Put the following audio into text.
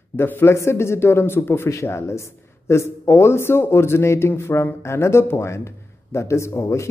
The flexor digitorum superficialis is also originating from another point, that is over here.